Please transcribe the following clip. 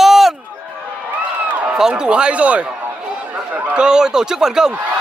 Phòng thủ hay rồi. Cơ hội tổ chức phản công.